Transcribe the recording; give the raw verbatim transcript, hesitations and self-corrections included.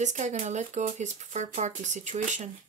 This guy gonna let go of his third party situation?